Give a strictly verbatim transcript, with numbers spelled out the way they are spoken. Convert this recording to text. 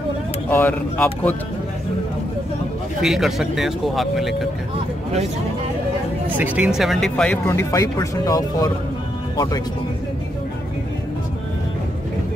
और आप खुद फील कर सकते हैं इसको हाथ में लेकर के। Sixteen seventy five, twenty five percent off for Auto Expo.